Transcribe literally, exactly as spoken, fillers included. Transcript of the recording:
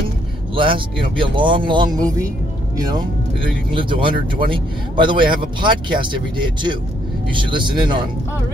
Last, you know, be a long, long movie. You know, you can live to a hundred twenty. By the way, I have a podcast every day at two. You should listen in on. Oh,